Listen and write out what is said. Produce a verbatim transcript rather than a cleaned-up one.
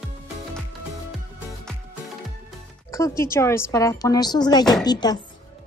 Cookie jars para poner sus galletitas.